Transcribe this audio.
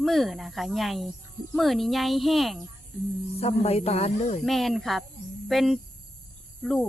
มือนะคะใหญ่ มือนี่ใหญ่แฮง ส่ำใบตาลเลย แม่นครับ เป็นรูป